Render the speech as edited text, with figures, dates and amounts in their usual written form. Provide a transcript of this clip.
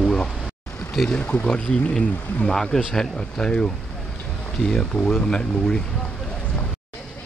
Boder. Det der kunne godt ligne en markedshal, og der er jo de her boder med alt muligt.